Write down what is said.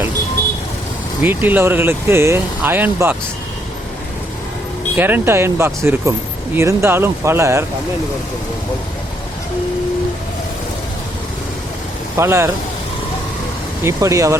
வீட்டில் அவர்களுக்கு iron box, current iron box இருக்கும். இருந்தாலும் பலர் இப்படி அவர்.